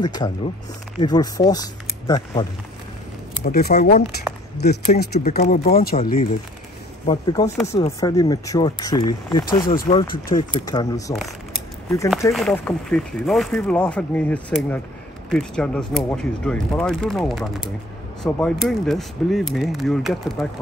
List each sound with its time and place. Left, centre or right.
0.0 s speech: centre
3.4 s speech: left
7.1 s speech: centre
11.1 s a sound: centre
12.2 s speech: centre